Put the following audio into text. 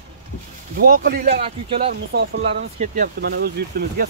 Duo qilinglar, aka ukalar, musofirlarimiz ketyapti mana o'z yurtimizga.